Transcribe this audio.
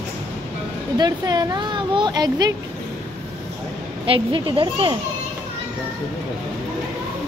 इधर से है ना वो एग्जिट, एग्जिट इधर से है।